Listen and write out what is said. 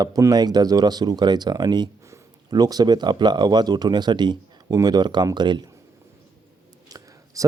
पुन्हा एकदा जोरात सुरू करायचा आणि लोकसभेत आपला आवाज उठवण्यासाठी उमेदवार काम करेल.